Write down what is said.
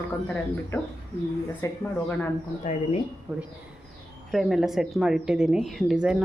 ನೋಡ್ಕೊತಾರೆ ಅಂದ್ಬಿಟ್ಟು ಈಗ ಸೆಟ್ ಮಾಡಿ ಹೋಗೋಣ ಅಂದ್ಕೊತಾ ಇದ್ದೀನಿ. ನೋಡಿ, ಫ್ರೇಮೆಲ್ಲ ಸೆಟ್ ಮಾಡಿ ಇಟ್ಟಿದ್ದೀನಿ. ಡಿಸೈನ್.